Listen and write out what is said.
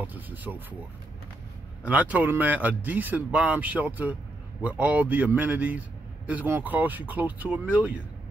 And so forth. And I told him, man, a decent bomb shelter with all the amenities is going to cost you close to $1 million.